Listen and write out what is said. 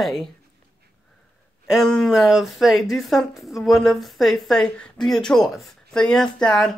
And say, do something, what if they say, do your chores? Say, yes, Dad.